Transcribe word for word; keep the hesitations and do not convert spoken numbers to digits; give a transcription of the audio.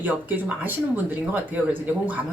이 업계 좀 아시는 분들인 것 같아요. 그래서 이제 공